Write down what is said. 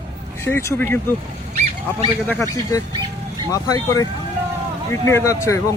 সেই ছবি কিন্তু আপনাদেরকে দেখাচ্ছি যে মাথায় করে ইট নিয়ে যাচ্ছে এবং।